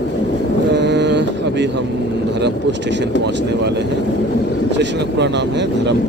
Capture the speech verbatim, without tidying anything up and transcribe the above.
अभी हम धर्मपुर स्टेशन पहुंचने वाले हैं। स्टेशन का पूरा नाम है धर्मपुर।